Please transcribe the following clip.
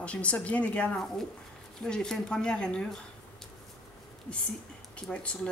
Alors, j'ai mis ça bien égal en haut. Là, j'ai fait une première rainure ici qui va être sur